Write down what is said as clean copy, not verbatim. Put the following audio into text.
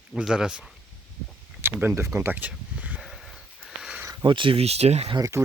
Zaraz będę w kontakcie. Oczywiście Artur.